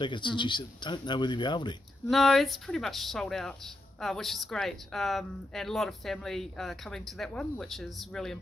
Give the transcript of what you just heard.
Tickets, and she said, don't know whether you'll be able to. No, it's pretty much sold out, which is great. And a lot of family coming to that one, which is really